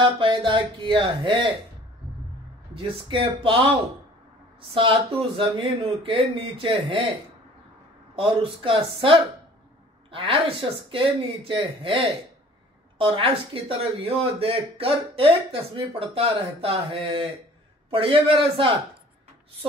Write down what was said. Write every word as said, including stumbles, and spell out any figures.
पैदा किया है जिसके पांव सातों जमीनों के नीचे हैं और उसका सर अर्श के नीचे है और अर्श की तरफ यूं देखकर एक तस्बीह पढ़ता रहता है। पढ़िए मेरे साथ।